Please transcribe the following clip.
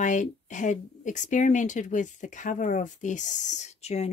I had experimented with the cover of this journal.